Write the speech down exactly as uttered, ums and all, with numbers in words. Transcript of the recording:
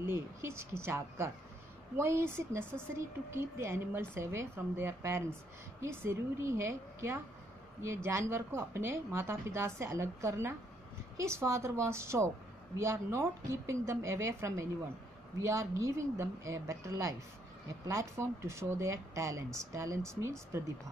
हिचकिचाकर। Why is it necessary to keep the animals away from their parents? ये ज़रूरी है क्या ये जानवर को अपने माता पिता से अलग करना? His father was shocked. We are not keeping them away from anyone. We are giving them a better life, a platform to show their talents. Talents means Pratibha.